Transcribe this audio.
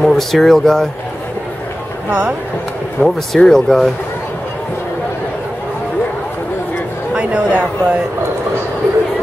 More of a cereal guy. Huh? More of a cereal guy. I know that, but.